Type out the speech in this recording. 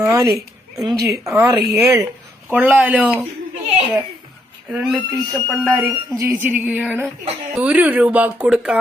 4, 5, 6, 7. കൊള്ളാലോ. രണ്ട് തീറ്റ പണ്ടാരി ജയിച്ചിരിക്കുകയാണ്. 1 രൂപ കൊടുക്കാം.